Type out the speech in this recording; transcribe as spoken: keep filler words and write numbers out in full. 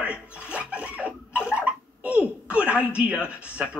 Oh, good idea. Separate.